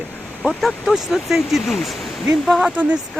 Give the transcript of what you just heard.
Отак точно цей дідусь. Він багато не сказав.